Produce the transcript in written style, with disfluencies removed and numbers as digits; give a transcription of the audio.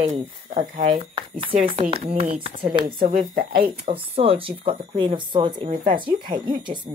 Leave, okay? You seriously need to leave. So with the Eight of Swords, you've got the Queen of Swords in reverse. You just